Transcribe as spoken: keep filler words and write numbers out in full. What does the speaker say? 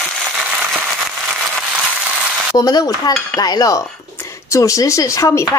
我们的午餐来喽，主食是糙米饭。